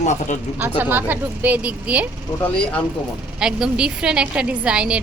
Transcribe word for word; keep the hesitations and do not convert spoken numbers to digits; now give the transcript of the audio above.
মাথাটা ঢুকাতে আচ্ছা, মাথা ঢুকবে এদিক দিয়ে। টোটালি আনকমন, একদম ডিফারেন্ট একটা ডিজাইনের।